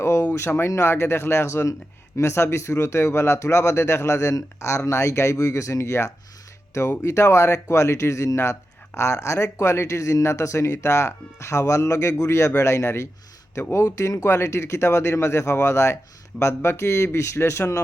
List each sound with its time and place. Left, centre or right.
0.0 s a sound: left
0.3 s speech: left
14.3 s speech: left